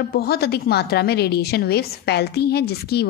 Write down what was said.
बहुत अधिक मात्रा में रेडिएशन वेव्स फैलती हैं, जिसकी